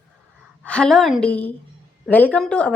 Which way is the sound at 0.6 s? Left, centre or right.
Centre.